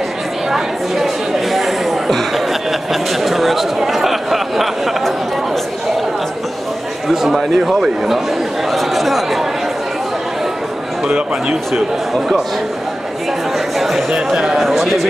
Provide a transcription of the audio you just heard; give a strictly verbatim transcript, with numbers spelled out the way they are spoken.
Tourist. This is my new hobby, you know. It's a good hobby. Put it up on YouTube. Of course. Is that uh, what is